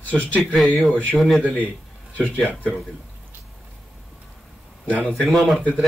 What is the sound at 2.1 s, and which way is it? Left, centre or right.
Speech, left.